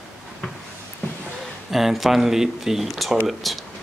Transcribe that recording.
And finally, the toilet.